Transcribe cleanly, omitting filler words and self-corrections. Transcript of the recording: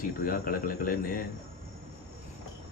இருக்கா கல கல கலன்னு.